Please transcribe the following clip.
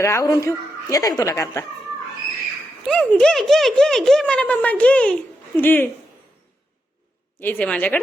आवरून ठेव. येतं का तुला करता? घे घे घे घे मला मम्मा, घे घे. यायचंय माझ्याकडे.